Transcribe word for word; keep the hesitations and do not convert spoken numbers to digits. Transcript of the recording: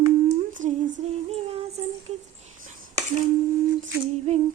Shri శ్రీనివాసునికి Shri Venkata.